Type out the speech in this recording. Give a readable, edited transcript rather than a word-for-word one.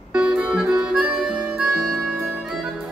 (no speech)